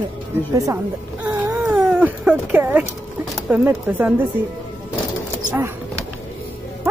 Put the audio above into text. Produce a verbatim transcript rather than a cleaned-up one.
È pesante. Ah, ok. Per me è pesante, sì. Ah.